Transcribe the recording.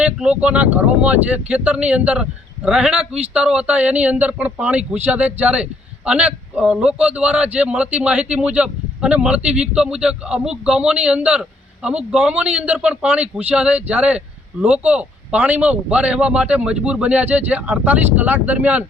અનેક લોકોના ઘરોમાં જે ખેતરની અંદર રહેણાંક વિસ્તારો હતા એની અંદર પણ પાણી ઘૂસ્યા છે. જ્યારે અનેક લોકો દ્વારા જે મળતી માહિતી મુજબ અને મળતી વિગતો મુજબ અમુક ગામોની અંદર પણ પાણી ઘૂસ્યા છે, જ્યારે લોકો પાણીમાં ઊભા રહેવા માટે મજબૂર બન્યા છે. જે 48 કલાક દરમિયાન.